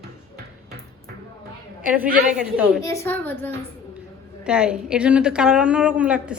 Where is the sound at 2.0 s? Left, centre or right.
Right.